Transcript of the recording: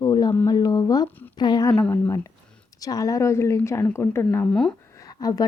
పూలమ్మలోవ ప్రయాణం అన్నమాట. చాలా రోజుల నుంచి అనుకుంటున్నాము.